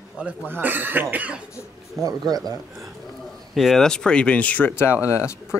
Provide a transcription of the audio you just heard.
I left my hat in the car. Might regret that. Yeah, that's pretty being stripped out, isn't it? That's pretty.